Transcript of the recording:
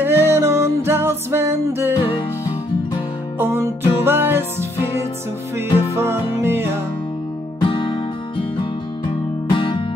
In- und auswendig und du weißt viel zu viel von mir.